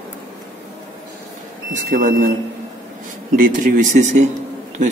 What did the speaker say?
इसके बाद में D3 VCC, तो।